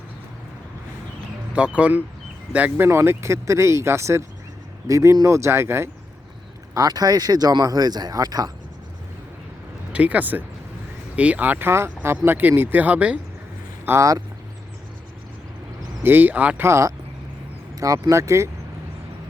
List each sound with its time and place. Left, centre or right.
1.5 s speech: centre
2.7 s speech: right
6.7 s speech: right
9.9 s speech: right
11.7 s speech: right
12.1 s speech: right
13.9 s speech: right
16.0 s speech: right
16.6 s speech: right
17.7 s speech: right